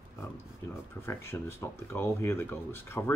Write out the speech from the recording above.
You know, perfection is not the goal here, the goal is coverage.